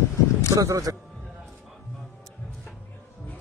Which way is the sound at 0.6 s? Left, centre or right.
Right.